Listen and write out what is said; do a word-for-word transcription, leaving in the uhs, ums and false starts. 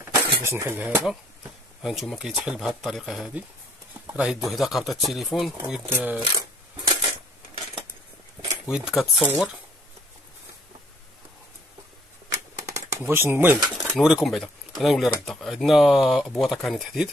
كيفاش نحل هذا؟ هانتوما كيتحل بهذه الطريقة هذه، راه يد وحده قابطه التليفون ويد ويد كتصور. باش المهم نوريكم بعدا، أنا نولي رده. عندنا بواطه canette حديد.